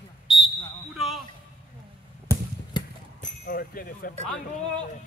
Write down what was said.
Uno. Oh, il piede è sempre angolo.